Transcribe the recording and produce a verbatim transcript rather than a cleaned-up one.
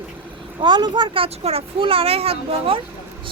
All over কাজ করা, ফুল আড়াই হাত বহর।